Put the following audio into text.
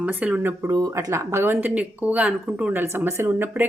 సమస్యలు ఉన్నప్పుడు అట్లా భగవంతుడిని ఎక్కువగా అనుకుంటూ ఉండాలి. సమస్యలు ఉన్నప్పుడే.